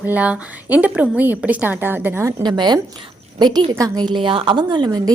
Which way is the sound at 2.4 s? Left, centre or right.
Right.